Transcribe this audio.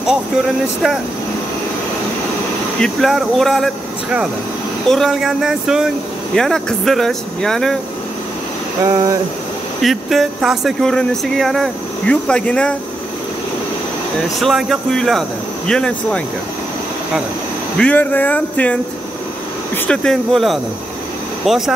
Oq ko'rinishda iplar o'ralib chiqadi. O'ralgandan so'ng yana qizdirish, ya'ni ipni taxta ko'rinishiga yana yupqagina shlanka quyiladi. Yelim shlanka. Mana bu yerda ham tent, 3 ta tent bo'ladi.